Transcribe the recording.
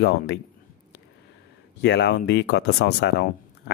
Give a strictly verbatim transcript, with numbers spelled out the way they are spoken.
ఉంది. ఎలా ఉంది కొత్త సంసారం?